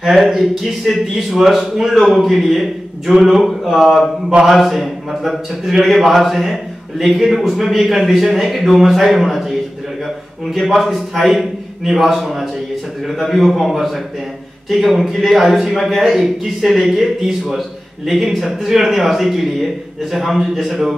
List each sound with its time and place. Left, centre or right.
0.0 s speech: centre
3.8 s mantra: centre
4.5 s speech: centre